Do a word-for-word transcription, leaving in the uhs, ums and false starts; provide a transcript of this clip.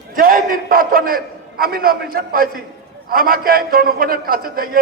যে নির্বাচনে আমি নমিনেশন পাইছি, আমাকে জনগণের কাছে যাইয়ে।